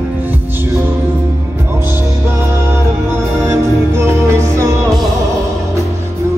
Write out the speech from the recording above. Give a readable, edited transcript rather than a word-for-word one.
조금 없이 바람만 품고 있어.